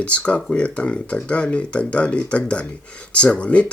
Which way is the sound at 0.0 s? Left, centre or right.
Left.